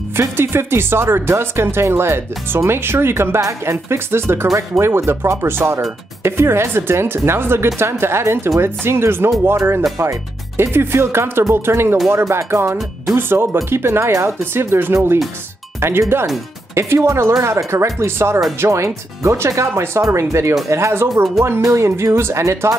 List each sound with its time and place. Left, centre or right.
0.4 s speech: right
3.3 s speech: right
16.7 s speech: right